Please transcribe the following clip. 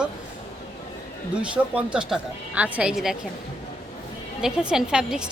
250 টাকা। আচ্ছা, এই যে দেখেন, দেখেছেন ফ্যাব্রিক্স।